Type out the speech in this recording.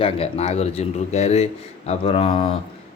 இருக்காங்க. நாகார்ஜுன் இருக்கார், அப்புறம்.